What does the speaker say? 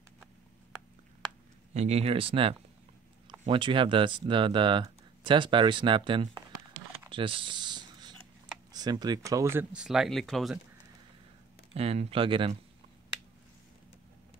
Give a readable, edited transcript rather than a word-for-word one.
And you can hear it snap. Once you have the test battery snapped in, just simply close it, slightly close it, and plug it in.